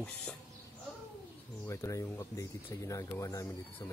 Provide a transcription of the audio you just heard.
So ito na yung updated sa ginagawa namin dito sa may